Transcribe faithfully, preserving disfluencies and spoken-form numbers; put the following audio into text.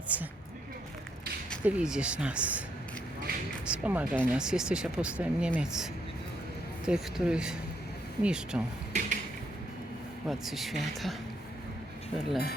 Ty widzisz nas. Wspomagaj nas. Jesteś apostołem Niemiec. Tych, których niszczą władcy świata. Wedle.